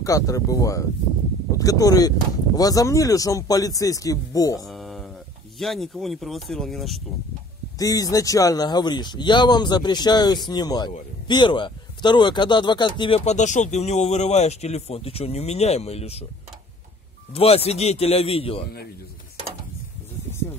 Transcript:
Провокаторы бывают. Вот которые возомнили, что он полицейский бог. Я никого не провоцировал ни на что. Ты изначально говоришь, я вам запрещаю снимать. Первое. Второе, когда адвокат к тебе подошел, ты у него вырываешь телефон. Ты что, невменяемый или что? Два свидетеля видела. На видео зафиксировано. Зафиксировано.